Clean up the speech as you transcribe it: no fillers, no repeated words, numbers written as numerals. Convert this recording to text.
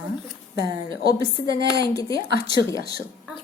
Bəli. O birisi də nə rəngidir? Açıq yaşıl.